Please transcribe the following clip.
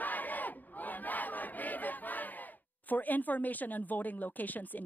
For information on voting locations in